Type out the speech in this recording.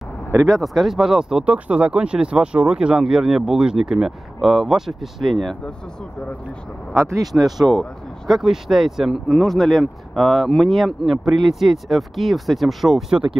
Ребята, скажите, пожалуйста, вот только что закончились ваши уроки жонглирования булыжниками. Ваши впечатления? Да все супер, отлично. Отличное шоу. Отлично. Как вы считаете, нужно ли мне прилететь в Киев с этим шоу все-таки?